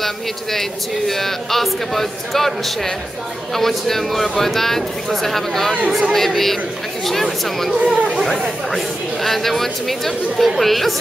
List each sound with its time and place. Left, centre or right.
0.0 s speech: centre
7.8 s speech: right
8.7 s speech: centre